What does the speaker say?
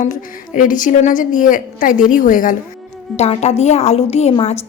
Ready ছিল না যে দিয়ে, তাই দেরি হয়ে গেল। ডাঁটা দিয়ে আলু দিয়ে মাছ।